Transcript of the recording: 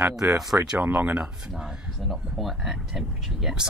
Had the fridge on long enough. No, because they're not quite at temperature yet.